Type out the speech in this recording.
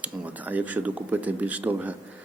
От. А якщо докупити більш довге